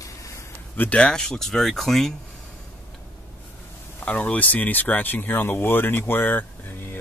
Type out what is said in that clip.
The dash looks very clean. I don't really see any scratching here on the wood anywhere, any